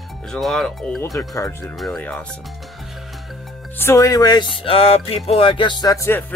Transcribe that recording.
There's a lot of older cards that are really awesome. So anyways, people, I guess that's it for